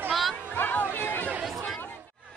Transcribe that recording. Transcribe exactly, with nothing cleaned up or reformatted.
Mom?